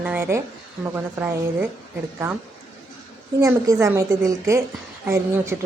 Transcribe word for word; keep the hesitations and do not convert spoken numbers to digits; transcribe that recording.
വരെ നമുക്കൊന്ന് ഫ്രൈ ചെയ്ത് എടുക്കാം. ഇനി നമുക്ക് ഈ സമയത്ത് ഇതിലേക്ക് അരിഞ്ഞു വെച്ചിട്ടുള്ള.